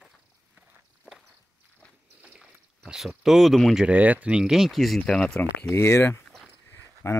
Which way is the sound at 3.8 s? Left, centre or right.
Right.